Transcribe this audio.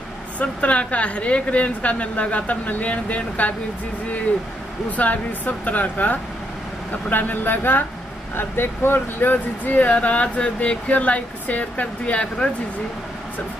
सब तरह का हर एक रेंज का मिलेगा, तमने लेन देन का भी जीजी, उसा भी सब तरह का कपड़ा मिलेगा। और देखो ल्यो जीजी, और आज देखियो, लाइक शेयर कर दिया करो जीजी।